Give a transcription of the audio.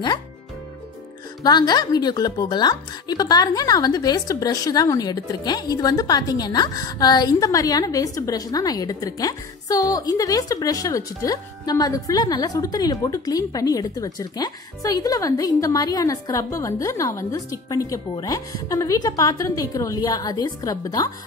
வாங்க வீடியோக்குள்ள போகலாம். இப்ப பாருங்க, நான் வந்து வேஸ்ட் பிரஷ் தான் ஒன்று எடுத்திருக்கேன். இது வந்து பாத்தீங்கன்னா இந்த மாதிரியான வேஸ்ட் பிரஷ் தான் நான் எடுத்திருக்கேன். ஸோ இந்த வேஸ்ட் பிரஷ்ஷை வச்சுட்டு நம்ம அது ஃபுல்லா நல்லா சுடு தண்ணியில போட்டு க்ளீன் பண்ணி எடுத்து வச்சிருக்கேன். ஸோ இதுல வந்து இந்த மாதிரியான ஸ்க்ரப்பை வந்து நான் வந்து ஸ்டிக் பண்ணிக்க போறேன். நம்ம வீட்டில் பாத்திரம் தேய்க்கிறோம் இல்லையா, அதே ஸ்க்ரப் தான்.